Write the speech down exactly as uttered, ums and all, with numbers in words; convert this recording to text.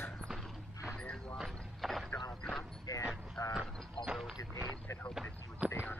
Donald Trump, and um, although his aides had hoped that he would stay on.